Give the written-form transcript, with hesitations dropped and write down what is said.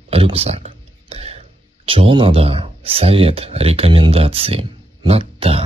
Рюкзак. 조언하다, совет, рекомендации. 낫다.